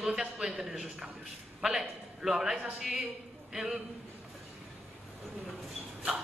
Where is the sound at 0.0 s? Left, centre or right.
Centre.